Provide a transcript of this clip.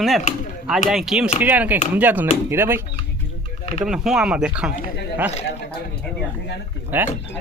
ને આજે અહીં કેમ સીડ્યા ને કંઈ સમજાતું નથી. હીરાભાઈ, એ તમને શું આમાં દેખાણું? હા, હે?